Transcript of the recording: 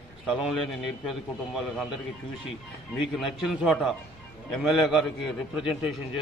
స్థలం లేని నిరుపేద కుటుంబాలకు అందరికీ చూసి మీకు నచ్చిన చోట ఎమ్మెల్యే గారికి రిప్రజెంటేషన్.